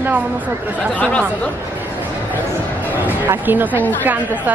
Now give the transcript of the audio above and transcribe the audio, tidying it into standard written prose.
¿Dónde vamos nosotros? A Suma. Aquí nos encanta estar.